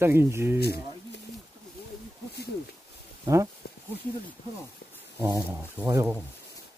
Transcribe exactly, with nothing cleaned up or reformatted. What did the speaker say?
땅인지. 아, 이, 이, 이 코스들. 어? 코스들 털어. 어, 좋아요.